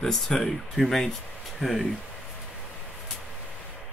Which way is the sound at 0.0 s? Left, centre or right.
Centre.